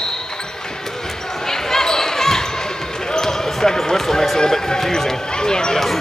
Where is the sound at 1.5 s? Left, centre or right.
Centre.